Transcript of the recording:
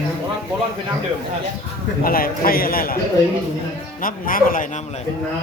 โบลอนคือน้ำดื่ม อะไรไพ่อะไรล่ะ เยอะเลยพี่ตรงนี้นะ น้ำอะไรน้ำอะไร เป็นน้ำ